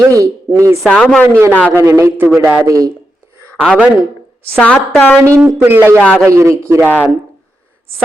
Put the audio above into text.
நீ சாமானியனாக நினைத்து விடாதே. அவன் சாத்தானின் பிள்ளையாக இருக்கிறான்.